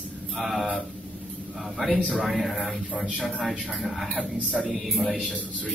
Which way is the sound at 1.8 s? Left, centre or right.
Centre.